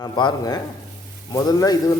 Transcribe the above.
பாருங்கள், முதல்ல இது வந்து.